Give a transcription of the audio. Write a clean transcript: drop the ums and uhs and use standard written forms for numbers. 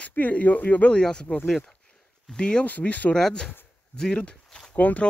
Jo vēl ir jāsaprot lieta. Dievs visu redz, dzird, kontrolē.